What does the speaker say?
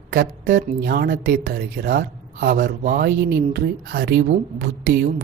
கர்த்தர் ஞானத்தை தருகிறார், அவர் வாயினின்று அறிவும் புத்தியும்.